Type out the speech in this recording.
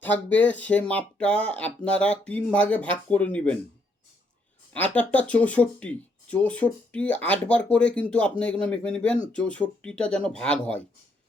থাকবে সে মাপটা আপনারা তিন ভাগে ভাগ করে নেবেন। 8 8টা 64, 64 আটবার করে কিন্তু আপনি এগুলো মেপে নেবেন, 64টা যেন ভাগ হয়।